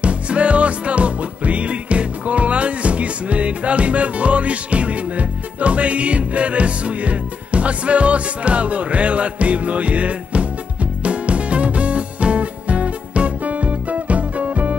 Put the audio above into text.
Sve ostalo otprilike ko lanjski sneg. Da li me voliš ili ne, to me interesuje, a sve ostalo relativno je.